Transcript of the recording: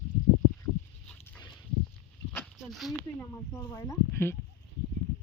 चल, तू येतोय ना मला सोडवायला? हम्म.